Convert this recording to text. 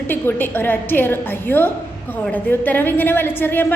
കൂട്ടി ഒരൊറ്റയേറ്. അയ്യോ, കോടതി ഉത്തരവ് ഇങ്ങനെ വലിച്ചെറിയാൻ.